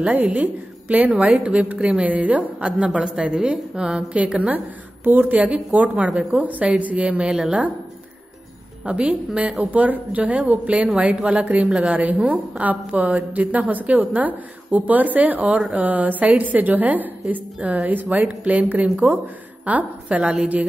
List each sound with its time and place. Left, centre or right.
0.1 s a woman's voice: right; by 4.2 s centre
4.2 s a woman's voice: right
8.8 s a woman's voice: right
9.7 s a woman's voice: right